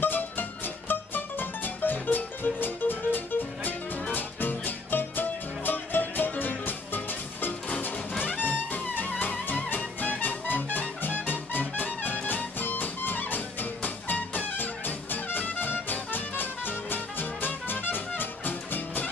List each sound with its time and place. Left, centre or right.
0.0 s music: left
8.2 s music: left